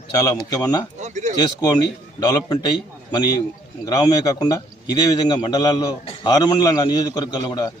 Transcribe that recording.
చాలా ముఖ్యమన్నా. చేసుకోండి, డెవలప్మెంట్ అయ్యి మన ఈ గ్రామమే కాకుండా ఇదే విధంగా మండలాల్లో 6 మండలాల నియోజకవర్గాల్లో కూడా.